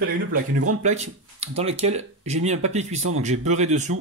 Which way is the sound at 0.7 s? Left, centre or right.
Centre.